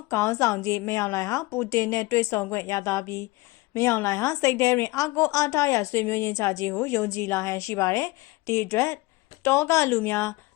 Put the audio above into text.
ခေါင်းဆောင်ကြီးမင်းအောင်လှိုင်ဟာပူတင်နဲ့တွေ့ဆုံခွင့်ရသွားပြီးမင်းအောင်လှိုင်ဟာစိတ်ထဲတွင်အာကိုအားထားရဆွေမျိုးရင်းချကြီးကိုယုံကြည်လာဟန်ရှိပါတယ်။ဒီအတွက်တောကလူများ